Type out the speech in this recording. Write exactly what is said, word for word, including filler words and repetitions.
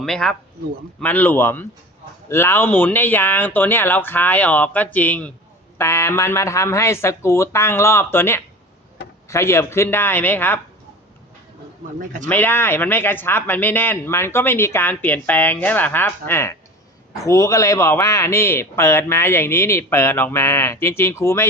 ไหมครับ หลวม มันหลวม เราหมุนในยางตัวเนี้ยเราคลายออกก็จริง แต่มันมาทำให้สกรูตั้งรอบตัวเนี้ยขยับขึ้นได้ไหมครับ มันไม่กระชับ ไม่ได้ มันไม่กระชับ มันไม่แน่น มันก็ไม่มีการเปลี่ยนแปลงใช่ป่ะครับ อ่า ครูก็เลยบอกว่านี่เปิดมาอย่างนี้นี่เปิดออกมา จริง ๆ ครูไม่